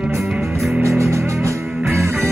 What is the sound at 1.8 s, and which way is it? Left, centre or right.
Music, right.